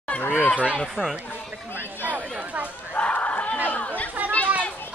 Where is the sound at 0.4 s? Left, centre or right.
Left.